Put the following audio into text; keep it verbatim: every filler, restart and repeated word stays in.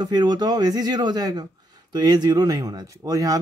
तो फिर वो तो वैसे ही जीरो हो जाएगा, तो ए जीरो नहीं होना चाहिए। और यहाँ।